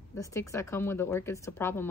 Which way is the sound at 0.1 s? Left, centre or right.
Centre.